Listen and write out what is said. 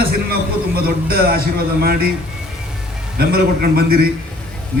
ಸಿನಿಮಾಕ್ಕೂ ತುಂಬ ದೊಡ್ಡ ಆಶೀರ್ವಾದ ಮಾಡಿ ಬೆಂಬಲ ಕೊಟ್ಕೊಂಡು ಬಂದಿರಿ.